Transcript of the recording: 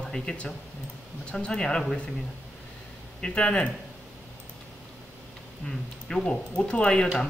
다 있겠죠. 네, 한번 천천히 알아보겠습니다. 일단은 요거 오토와이어드 안.